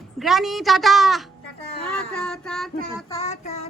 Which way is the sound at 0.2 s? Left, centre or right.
Centre.